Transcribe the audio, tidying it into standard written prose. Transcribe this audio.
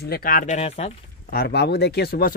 इसलिए काट दे रहे हैं सब। और बाबू देखिए सुबह।